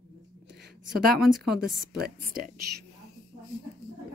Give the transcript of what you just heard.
So that one's called the split stitch.